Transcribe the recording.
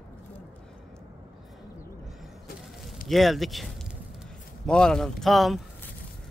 Geldik. Mağaranın tam